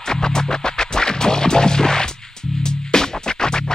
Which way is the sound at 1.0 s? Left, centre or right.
Left.